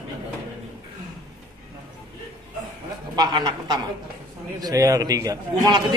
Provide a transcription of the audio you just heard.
Pak anak pertama. Saya ketiga. Malah ketiga.